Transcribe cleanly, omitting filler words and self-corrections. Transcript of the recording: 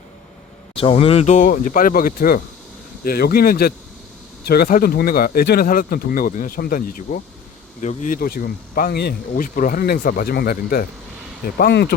자, 오늘도 이제 파리바게뜨. 예, 여기는 이제 저희가 살던 동네가 예전에 살았던 동네거든요. 첨단 2지구. 근데 여기도 지금 빵이 50% 할인 행사 마지막 날인데, 예, 빵 좀.